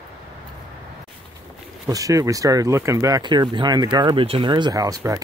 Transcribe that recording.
Well, shoot, we started looking back here behind the garbage, and there is a house back